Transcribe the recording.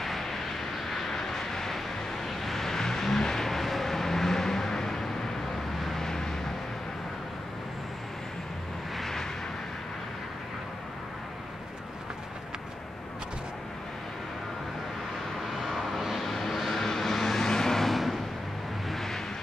(no speech)